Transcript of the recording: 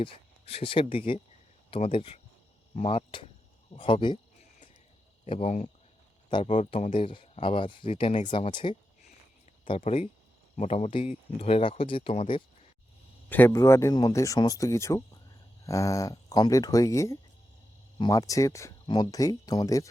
শেষের দিকে তোমাদের মাঠ হবে এবং তারপর তোমাদের আবার রিটেন এক্সাম আছে। তারপরেই মোটামুটি ধরে রাখো যে তোমাদের ফেব্রুয়ারির মধ্যে সমস্ত কিছু কমপ্লিট হয়ে গিয়ে মার্চের মধ্যেই তোমাদের।